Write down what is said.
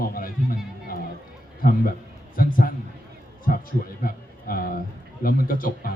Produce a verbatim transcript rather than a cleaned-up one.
องอะไรที่มันเอ่อทำแบบสั้นๆ ฉาบฉวยแบบเอ่อแล้วมันก็จบไป